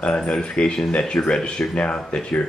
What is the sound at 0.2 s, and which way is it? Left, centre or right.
Speech, left.